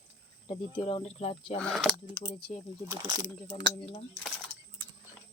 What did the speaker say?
এটা দ্বিতীয় রাউন্ডের খেলা হচ্ছে। আমার একটা দড়ি পড়েছে, আমি যে দুটো ক্রিম ক্র্যাকার নিয়ে নিলাম।